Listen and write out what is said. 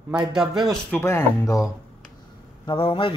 Ma è davvero stupendo. Non avevo mai